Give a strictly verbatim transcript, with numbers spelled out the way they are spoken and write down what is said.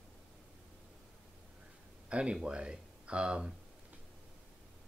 Anyway, um,